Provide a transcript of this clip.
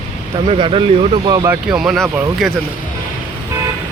તમે ગાર્ડન લ્યો તો બાકી અમે ના પડે. હું કે છે ને?